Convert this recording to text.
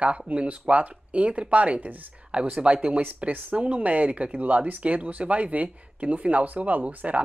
O menos 4 entre parênteses. Aí você vai ter uma expressão numérica aqui do lado esquerdo, você vai ver que no final o seu valor será